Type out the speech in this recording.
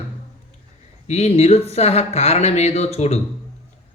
ఈ నిరుత్సాహ కారణమేదో చూడు.